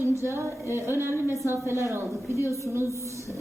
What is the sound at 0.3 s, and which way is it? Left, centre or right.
A woman's voice, right.